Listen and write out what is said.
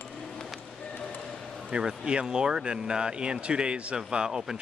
Here with Ian Lord, and Ian, 2 days of open